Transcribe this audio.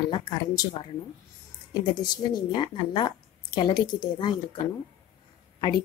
நல்லா கரைஞ்சி வரணும். இந்த டிஷ்ஷில் நீங்கள் நல்லா கிளறிக்கிட்டே தான் இருக்கணும். அடி.